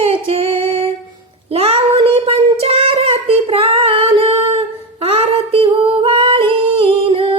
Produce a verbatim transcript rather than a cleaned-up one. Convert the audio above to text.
लावूनी पंचारती प्राण आरती ओवाळीन.